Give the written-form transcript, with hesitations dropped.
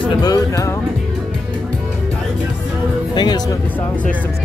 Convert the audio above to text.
The mood now. Thing is with the sound systems.